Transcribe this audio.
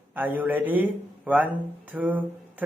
Are you ready? One, two.